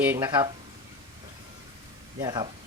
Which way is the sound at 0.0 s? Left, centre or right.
Centre.